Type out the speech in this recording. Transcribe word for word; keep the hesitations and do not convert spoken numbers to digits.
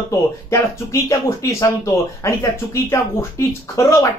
करतो, त्याला चुकीच्या गोष्टी सांगतो आणि त्या चुकीच्या गोष्टीच खरं वाटतं.